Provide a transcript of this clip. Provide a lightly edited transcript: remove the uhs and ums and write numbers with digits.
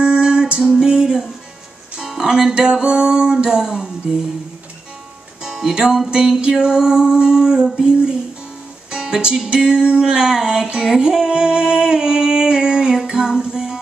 Tomato on a double dog day. You don't think you're a beauty, but you do like your hair. You're complex.